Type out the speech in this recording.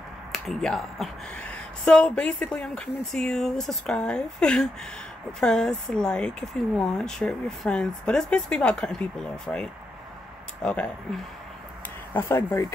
Yeah. So basically, I'm coming to you. Subscribe, press like if you want, share it with your friends. But it's basically about cutting people off, right? Okay. I feel like very